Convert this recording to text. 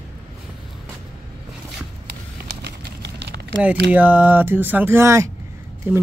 Cái này thì sáng thứ hai thì mình.